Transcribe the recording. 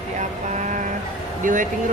Apa di waiting room.